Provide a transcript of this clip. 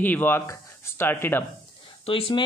He walk started up. तो इसमें।